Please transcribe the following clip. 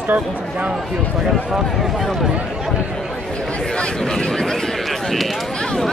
Start once I'm down on the field, so I got to talk to somebody.